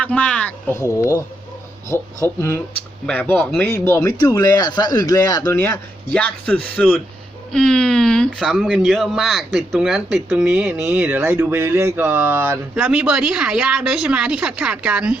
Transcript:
มาก โอ้โห เขาแหมบอกไม่จูเลยอะสะอึกเลยอะตัวเนี้ย ยากสุด อืม ๆ ซ้ำกันเยอะมากติดตรงนั้นติดตรงนี้นี่ เดี๋ยวไล่ดูไปเรื่อยๆก่อน แล้วมีเบอร์ที่หายากด้วยใช่ไหมที่ขาดขาดกัน